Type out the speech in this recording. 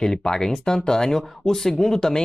Que ele paga instantâneo. O segundo também.